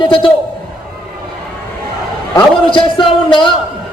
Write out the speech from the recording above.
బాధ్యతతో అమలు చేస్తా ఉన్న.